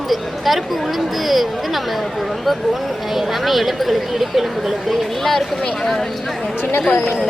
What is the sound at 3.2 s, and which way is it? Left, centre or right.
Speech, centre.